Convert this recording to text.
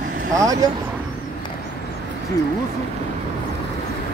Área de uso.